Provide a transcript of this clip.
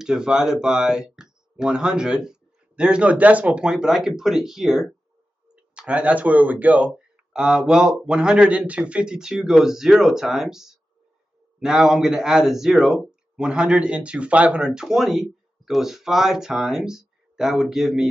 divided by 100. There's no decimal point, but I could put it here. Right? That's where it would go. Well, 100 into 52 goes 0 times. Now I'm going to add a 0. 100 into 520 goes 5 times. That would give me